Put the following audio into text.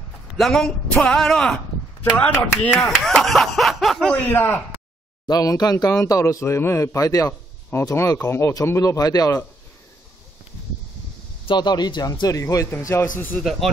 人讲出来按怎？就按怎钱啊？水啦！来，我们看刚刚倒的水有没有排掉？哦，从那个孔哦，全部都排掉了。照道理讲，这里会等下会湿湿的哦。